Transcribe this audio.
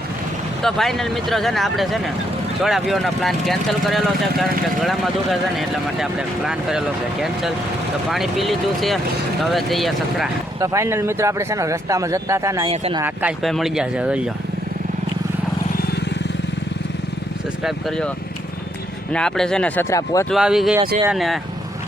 તો ફાઇનલ મિત્રો છે ને, આપણે છે ને સોડા પીવાનો પ્લાન કેન્સલ કરેલો છે, કારણ કે ગળામાં દુખે છે ને એટલા માટે આપણે પ્લાન કરેલો છે કેન્સલ. તો પાણી પી લીધું છે, તો હવે જઈએ સથરા. તો ફાઇનલ મિત્રો, આપણે છે ને રસ્તામાં જતા હતા ને અહીંયા છે ને આકાશભાઈ મળી ગયા છે, જોઈ લો. સબસ્ક્રાઈબ કરજો. અને આપણે છે ને સથરા પહોંચવા આવી ગયા છે અને.